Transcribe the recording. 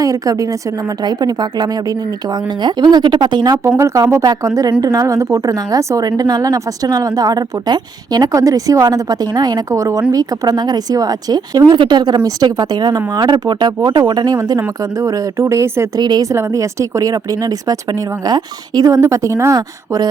இருக்குது அப்படின்னு சொல்லி நம்ம ட்ரை பண்ணி பார்க்கலாமே அப்படின்னு இன்னைக்கு வாங்கினுங்க. இவங்க கிட்ட பார்த்தீங்கன்னா பொங்கல் காம்போ பேக் வந்து 2 நாள் வந்து போட்டிருந்தாங்க. ஸோ 2 நாளில் நான் ஃபஸ்ட்டு நாள் வந்து ஆர்டர் போட்டேன். எனக்கு வந்து ரிசீவ் ஆனது பார்த்தீங்கன்னா எனக்கு ஒரு 1 வீக் அப்புறம் தாங்க ரிசீவ் ஆச்சு. இவங்க கிட்ட இருக்கிற மிஸ்டேக் பார்த்தீங்கன்னா நம்ம ஆர்டர் போட்ட உடனே வந்து நமக்கு வந்து ஒரு 2 டேஸ் 3 டேஸில் வந்து எஸ்டி கொரியர் அப்படின்னு டிஸ்பேச் பண்ணிடுவாங்க. இது வந்து பார்த்தீங்கன்னா ஒரு